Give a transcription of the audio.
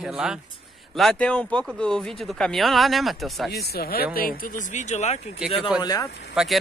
Lá tem um pouco do vídeo do caminhão lá, né, Matheus Salles? Isso, aham, tem todos os vídeos lá, quem quiser dar uma olhada. Pra quem